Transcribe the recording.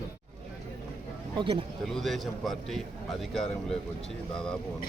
ఓకేనా. తెలుగుదేశం పార్టీ అధికారంలోకి వచ్చి దాదాపు 100